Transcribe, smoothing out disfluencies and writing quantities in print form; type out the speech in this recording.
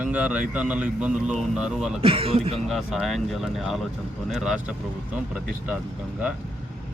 రైతన్నలు ఇబ్బందుల్లో ఉన్నారు, వాళ్ళకి అత్యధికంగా సహాయం చేయాలనే ఆలోచనతోనే రాష్ట్ర ప్రభుత్వం ప్రతిష్టాత్మకంగా.